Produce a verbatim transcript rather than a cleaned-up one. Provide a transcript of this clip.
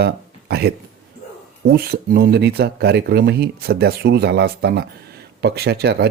आहेत. ऊस नोंदणीचा कार्यक्रमही सध्या सुरू झाला असताना पक्षाच्या राज्य.